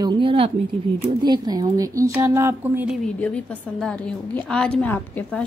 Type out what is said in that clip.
होंगे और आप मेरी वीडियो देख रहे होंगे। इंशाल्लाह आपको मेरी वीडियो भी पसंद आ रही होगी। आज मैं आपके साथ